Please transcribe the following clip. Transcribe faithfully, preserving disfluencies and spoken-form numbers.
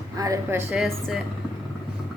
আর এ পাশে হচ্ছে।